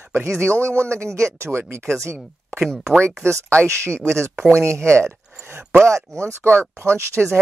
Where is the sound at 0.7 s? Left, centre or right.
Right.